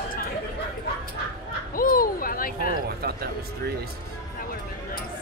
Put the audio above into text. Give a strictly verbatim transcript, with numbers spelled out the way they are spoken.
Ooh, I like that. Oh, I thought that was three aces. That would have been nice.